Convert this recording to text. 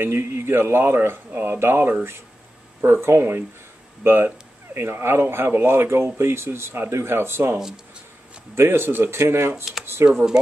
And you get a lot of dollars per coin, but you know, I don't have a lot of gold pieces. I do have some. This is a 10-ounce silver bar.